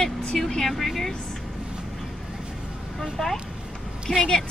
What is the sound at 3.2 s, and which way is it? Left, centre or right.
Speech, centre.